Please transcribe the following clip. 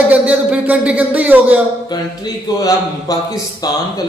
गंदे तो फिर कंट्री गंदे ही हो गया। कंट्री को आप पाकिस्तान का।